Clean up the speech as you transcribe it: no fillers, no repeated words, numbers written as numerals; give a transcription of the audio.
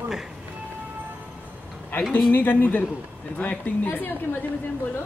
Acting नहीं करनी तेरे को, तेरे को एक्टिंग नहीं ऐसे ओके, मजे मजे में बोलो।